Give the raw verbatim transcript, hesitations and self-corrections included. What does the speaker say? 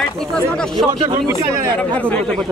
It was not a shocking news.